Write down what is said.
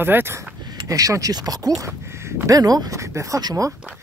Va être un chantier ce parcours. Ben non, ben franchement.